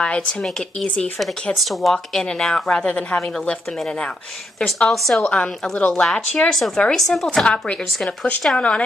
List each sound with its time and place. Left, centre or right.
0.0 s a woman's voice: centre
1.2 s speech: centre
2.2 s a woman's voice: centre
4.6 s a woman's voice: centre
5.3 s a woman's voice: left
6.8 s speech: centre
7.3 s a woman's voice: centre